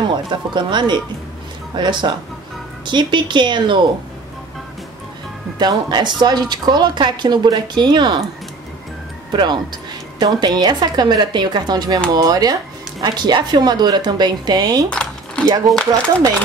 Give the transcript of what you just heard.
Memória, tá focando lá nele. Olha só. Que pequeno! Então, é só a gente colocar aqui no buraquinho, ó. Pronto. Então, tem essa câmera, tem o cartão de memória. Aqui a filmadora também tem. E a GoPro também.